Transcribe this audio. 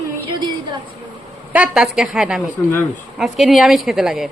তার আজকে খায় না মিট, আজকে নিরামিষ খেতে লাগে।